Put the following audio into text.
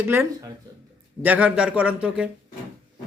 দেখলেন? 14.5। দেখার দাঁড় করান তোকে।